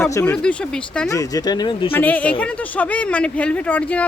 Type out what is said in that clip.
সবগুলো 220, তাই না? জি, যেটা নেবেন 220। মানে এখানে তো সবই মানে ভেলভেট অরিজিনাল।